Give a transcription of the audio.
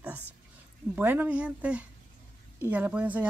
Bueno, mi gente, y ya les voy a enseñar.